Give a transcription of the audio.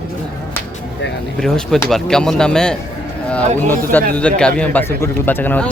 বৃহস্পতিবার। কেমন দামে উন্নত জাতের দুধের গাভী এবং বাছুর গরুগুলো বাচ্চা কেনা হচ্ছে।